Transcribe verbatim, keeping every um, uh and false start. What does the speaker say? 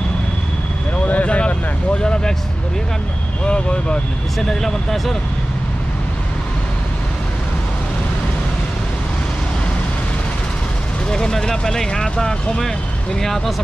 मेरे को तो ऐसा ही करना है। बहुत ज़्यादा वैक्स हो रही है कान में। वो कोई बात नहीं, इससे नजला बनता है सर। ये देखो नजला पहले यहाँ था आंखों में, फिर यहाँ था।